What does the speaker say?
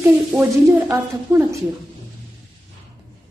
निकै ओझिलो र अर्थपूर्ण थियो।